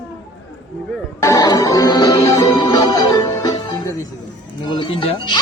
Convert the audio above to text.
তিনটা দিয়েছি, বলে তিনটা।